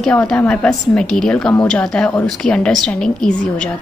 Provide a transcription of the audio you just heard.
क्या होता है, हमारे पास मटेरियल कम हो जाता है और उसकी अंडरस्टैंडिंग ईजी हो जाती है।